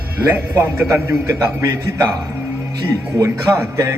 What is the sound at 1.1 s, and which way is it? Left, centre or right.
A man's voice, right.